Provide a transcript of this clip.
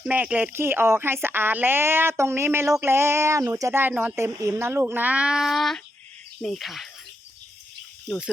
แม่เกล็ดขี้ออกให้สะอาดแล้ว ตรงนี้ไม่รกแล้ว หนูจะได้นอนเต็มอิ่มนะลูกนะ นี่ค่ะ อยู่สุด